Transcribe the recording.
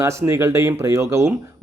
നാശിനികളുടെയും പ്രയോഗവും.